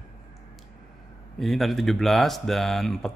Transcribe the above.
Ini tadi 17 dan 14.